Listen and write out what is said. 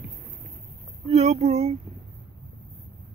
Yeah, bro.